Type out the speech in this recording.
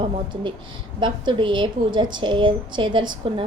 అవుతుంది. భక్తుడు ఏ పూజ చేయదలుచుకున్నా.